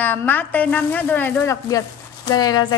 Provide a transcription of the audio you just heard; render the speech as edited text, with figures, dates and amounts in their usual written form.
Mã T5 nhá, đôi này đôi đặc biệt. Giày này là giày.